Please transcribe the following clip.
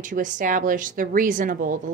To establish the reasonable, the